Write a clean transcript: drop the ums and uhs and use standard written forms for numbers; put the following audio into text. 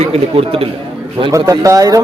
കൊടുത്തിട്ടില്ല. 38,000.